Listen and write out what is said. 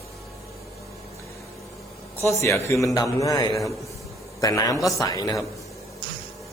ข้อเสียคือมันดำง่ายนะครับ แต่น้ำก็ใสนะครับ